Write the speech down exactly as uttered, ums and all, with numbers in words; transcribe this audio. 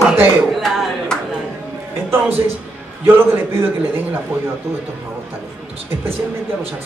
Mateo. Entonces, yo lo que le pido es que le den el apoyo a todos estos nuevos talentos, especialmente a los